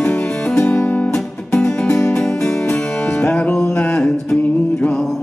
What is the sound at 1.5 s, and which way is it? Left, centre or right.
Music, centre.